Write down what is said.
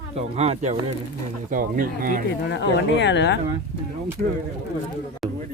25เจ้าเลยนี่2นี่5 ที่ติดแล้วโอ้เนี่ยเหรอ ใช่ไหมลงเลย.